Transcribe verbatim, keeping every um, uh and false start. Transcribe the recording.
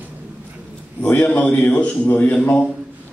El gobierno griego es un gobierno.